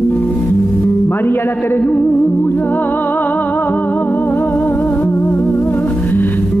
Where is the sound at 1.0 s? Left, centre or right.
Left.